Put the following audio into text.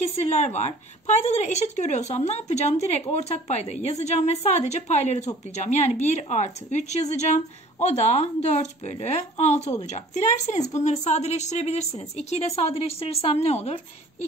Kesirler var. Paydaları eşit görüyorsam ne yapacağım? Direkt ortak paydayı yazacağım ve sadece payları toplayacağım. Yani 1 artı 3 yazacağım. O da 4 bölü 6 olacak. Dilerseniz bunları sadeleştirebilirsiniz. 2 ile sadeleştirirsem ne olur?